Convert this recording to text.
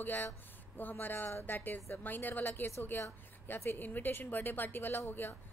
गया, वो हमारा that is minor वाला केस हो गया, या फिर invitation birthday party वाला हो गया।